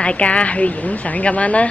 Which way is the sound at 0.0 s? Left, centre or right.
Left.